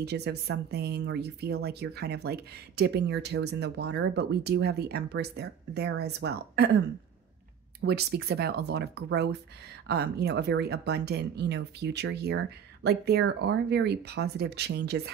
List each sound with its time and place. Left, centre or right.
0.0 s speech: right